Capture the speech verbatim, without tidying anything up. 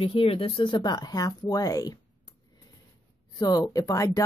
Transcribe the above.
Here, this is about halfway. So if I